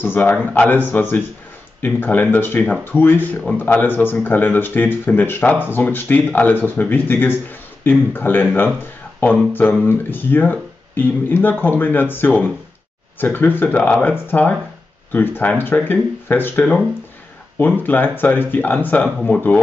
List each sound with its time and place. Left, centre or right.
0.0 s speech: left
17.8 s speech: left